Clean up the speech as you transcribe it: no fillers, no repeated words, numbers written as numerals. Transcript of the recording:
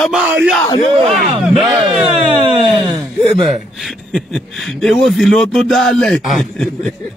Ẹ máa rí àánú. Amen. Èwo sì ló tún dálẹ̀?